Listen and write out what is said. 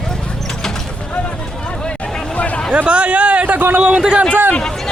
এ ভাই, এটা গণভবন থেকে আনছেন?